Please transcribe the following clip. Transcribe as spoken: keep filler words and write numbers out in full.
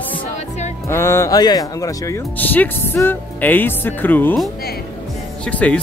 So what's your Uh, ah, yeah, yeah. I'm gonna show you. Six Ace Crew. Six Ace.